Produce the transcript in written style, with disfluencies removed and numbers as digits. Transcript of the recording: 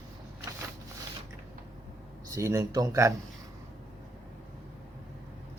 41ตรงกัน